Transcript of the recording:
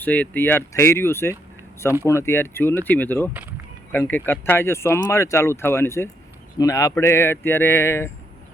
છે એ તૈયાર થઈ રહ્યું છે. સંપૂર્ણ તૈયાર થયું નથી મિત્રો, કારણ કે કથા જે સોમવારે ચાલુ થવાની છે અને આપણે અત્યારે.